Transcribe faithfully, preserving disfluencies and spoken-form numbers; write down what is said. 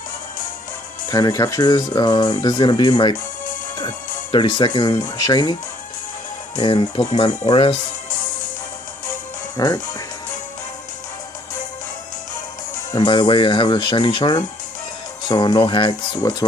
Time to capture this. Uh, this is gonna be my thirty-second shiny in Pokemon O R S. Alright. And by the way, I have a shiny charm, so no hacks whatsoever.